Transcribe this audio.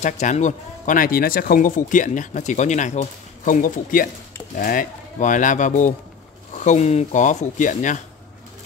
Chắc chắn luôn. Con này thì nó sẽ không có phụ kiện nhá, nó chỉ có như này thôi, không có phụ kiện. Đấy, vòi lavabo không có phụ kiện nhá.